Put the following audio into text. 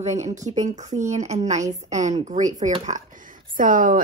And keeping clean and nice and great for your pet. So